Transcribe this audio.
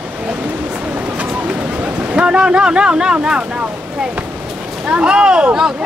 No, no, no, no, no, no, no. Okay. No, no, no.